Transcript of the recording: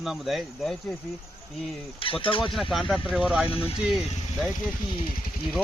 దయచేసి ఈ కొత్తగా వచ్చిన కాంట్రాక్టర్ ఎవరు ఆయన నుంచి దయచేసి ఈ.